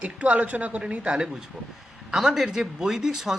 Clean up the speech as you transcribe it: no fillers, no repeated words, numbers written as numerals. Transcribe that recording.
একটু আলোচনা করে নিই, তাহলে বুঝবো। আমাদের যে বৈদিক।